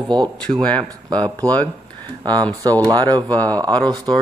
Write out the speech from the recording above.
Volt 2 amp plug. So a lot of AutoStore